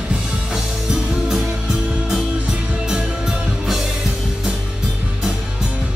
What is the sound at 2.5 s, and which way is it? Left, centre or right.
Music, centre.